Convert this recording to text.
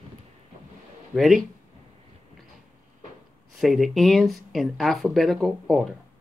Ready? Say the N's in alphabetical order.